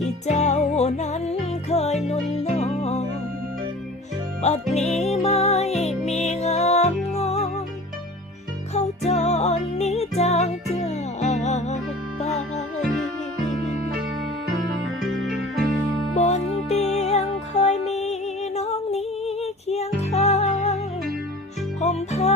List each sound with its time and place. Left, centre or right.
0.0 s music: left
4.7 s music: left
8.7 s music: left
14.7 s music: right
16.1 s music: left
21.8 s music: left